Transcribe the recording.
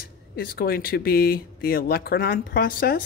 Is going to be the olecranon process.